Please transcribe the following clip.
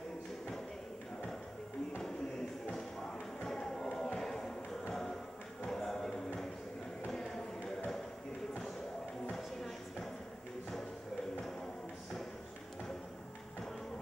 Things that we do need this money.